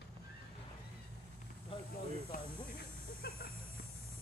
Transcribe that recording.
That's not a good time.